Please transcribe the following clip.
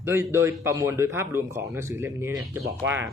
โดยประมวลโดยภาพรวมของหนังสือเล่มนี้เนี่ยจะบอกว่า